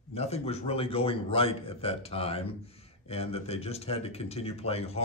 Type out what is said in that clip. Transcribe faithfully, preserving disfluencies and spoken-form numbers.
Nothing was really going right at that time, and that they just had to continue playing hard.